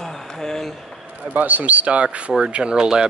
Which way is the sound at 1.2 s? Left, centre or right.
Right.